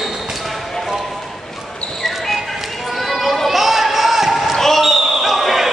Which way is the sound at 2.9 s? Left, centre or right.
Centre.